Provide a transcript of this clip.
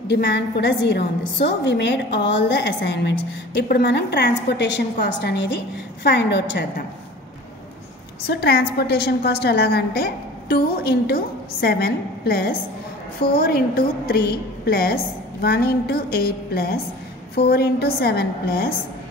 Demand కూడా zero ఉంది. So we made all the assignments. ఇప్పుడు మనం transportation cost అనేది find out చేద్దాం. So transportation cost ఎలాగంటే 2 into 7 plus 4 into 3 plus 1 into 8 plus 4 into 7 plus.